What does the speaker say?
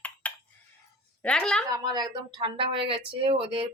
রাখলাম। আমার একদম ঠান্ডা হয়ে গেছে ওদের।